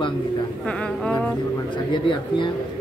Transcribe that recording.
Kita. Bukan hanya urbanisasi. Jadi artinya